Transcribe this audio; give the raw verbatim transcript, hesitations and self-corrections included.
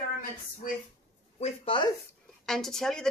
Experiments with, with both, and to tell you the